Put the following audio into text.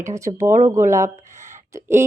এটা হচ্ছে বড় গোলাপ। তো এই।